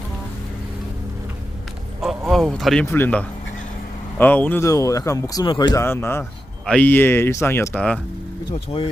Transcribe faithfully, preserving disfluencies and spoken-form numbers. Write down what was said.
어, 어우, 다리 힘 풀린다. 아, 오늘도 약간 목숨을 걸지 않았나. 아이의 일상이었다. 그렇죠. 저희.